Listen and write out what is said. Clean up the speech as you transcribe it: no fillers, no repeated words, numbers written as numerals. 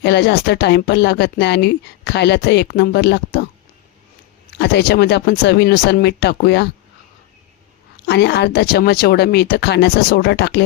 याला जास्त टाईम पण लागत नाही आणि खायला तर एक नंबर लागतं. आता याच्यामध्ये आपण चवीनुसार मीठ टाकूया आणि अर्धा चमच एवढं मी इथं खाण्याचा सोडा टाकले.